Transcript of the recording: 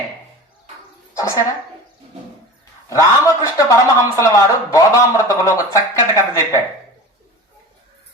చూసారా, రామకృష్ణ పరమహంసల వారు బోధామృతములో ఒక చక్కటి కథ చెప్పాడు.